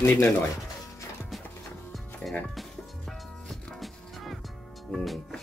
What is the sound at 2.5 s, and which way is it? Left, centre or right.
Music, centre.